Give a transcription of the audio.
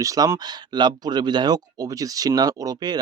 ইসলাম, লাভপুরের বিধায়ক অভিজিৎ সিনহা ওরফে।